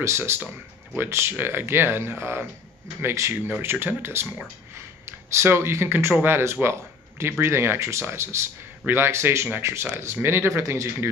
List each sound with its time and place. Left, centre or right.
0.0 s speech: right